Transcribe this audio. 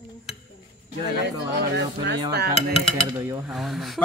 Yo la he probado, yo, pero lleva carne de cerdo, yo, jabón.